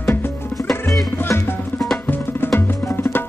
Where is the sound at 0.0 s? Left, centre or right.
Left.